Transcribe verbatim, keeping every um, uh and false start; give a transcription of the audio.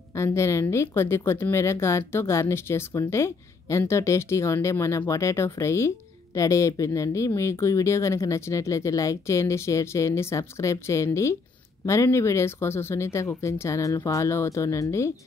అంతేనండి, కొద్ది కొత్తిమీర గారితో గార్నిష్ చేసుకుంటే ఎంతో టేస్టీగా ఉండే మన potato fry ready అయిపోయిందండి. మీకు ఈ వీడియో కనుక నచ్చినట్లయితే లైక్ చేయండి, షేర్ చేయండి, సబ్స్క్రైబ్ చేయండి. మరిన్ని వీడియోస్ కోసం సునీత కుకింగ్ ఛానల్ను ఫాలో అవుతానండి.